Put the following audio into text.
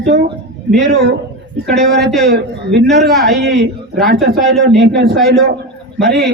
మీరు ఇక్కడ ఎవరైతే విన్నర్గా అయ్యి రాష్ట్ర స్థాయిలో, నేషనల్ స్థాయిలో మరి.